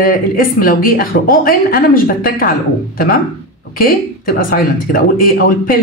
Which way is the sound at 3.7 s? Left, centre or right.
Left.